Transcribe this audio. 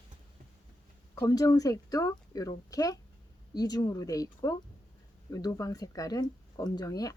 검정색도 이렇게 이중으로 돼 있고 노방 색깔은 검정에.